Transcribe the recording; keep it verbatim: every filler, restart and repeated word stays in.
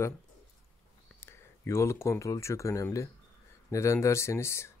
Yuvalık kontrolü çok önemli. Neden derseniz.